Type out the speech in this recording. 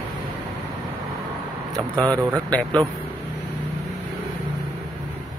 Động cơ đồ rất đẹp luôn.